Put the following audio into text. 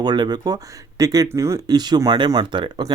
ತೊಗೊಳ್ಳೇಬೇಕು. Ticket ನೀವು issue ಮಾಡೇ ಮಾಡ್ತಾರೆ. ಓಕೆ.